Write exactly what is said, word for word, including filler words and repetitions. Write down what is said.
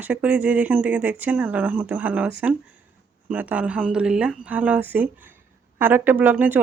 আশা করি যে যেখান থেকে দেখছেন আল্লাহর রহমতে ভালো আছেন। আমরা তো আলহামদুলিল্লাহ ভালো আছি। আরও একটা ব্লগ নিয়ে।